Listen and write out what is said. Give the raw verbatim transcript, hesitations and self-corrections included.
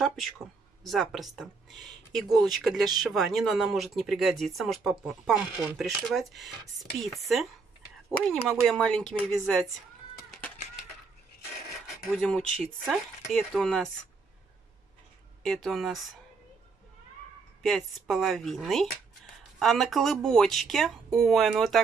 Шапочку запросто. Иголочка для сшивания, но она может не пригодиться. Может, помпон пришивать. Спицы. Ой, не могу я маленькими вязать. Будем учиться. Это у нас, это у нас пять с половиной. А на колыбочке, ой, ну вот так.